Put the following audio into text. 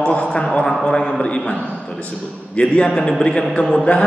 Kokohkan orang-orang yang beriman atau disebut. Jadi akan diberikan kemudahan.